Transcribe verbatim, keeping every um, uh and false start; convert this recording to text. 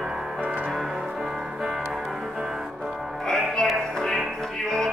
I'd like to thank the